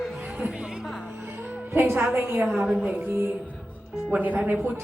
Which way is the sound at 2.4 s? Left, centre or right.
Centre.